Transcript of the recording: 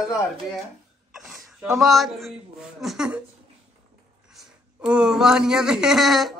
1000 रुपये है। हमारे ओ वानिया पे।